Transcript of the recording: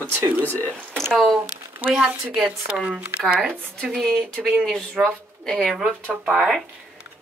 Two, is it? So we had to get some cards to be in this rooftop bar.